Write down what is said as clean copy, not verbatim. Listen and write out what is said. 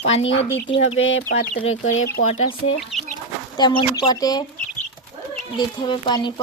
পানিও দিতে হবে পাত্রে করে, পট আছে তেমন পটে দিতে হবে পানি।